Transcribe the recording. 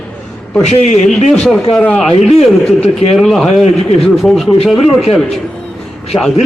പക്ഷേ ഈ LDF സർക്കാർ ആ ഐഡിയ എടുത്തിട്ട് Kerala higher education reforms commission അവർ പ്രഖ്യാപിച്ചു. പക്ഷെ അതിൽ